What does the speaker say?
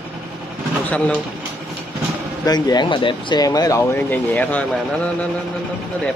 Màu xanh luôn. Đơn giản mà đẹp, xe mới độ nhẹ nhẹ thôi mà nó đẹp.